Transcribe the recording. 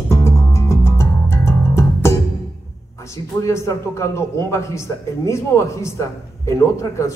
Así podría estar tocando un bajista, el mismo bajista en otra canción.